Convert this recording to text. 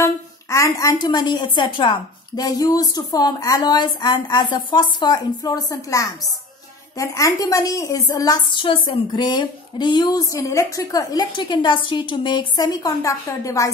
And antimony, etc. They are used to form alloys and as a phosphor in fluorescent lamps. Then antimony is lustrous and grey. It is used in electric industry to make semiconductor devices.